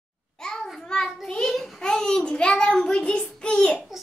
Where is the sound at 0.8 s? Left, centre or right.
Centre.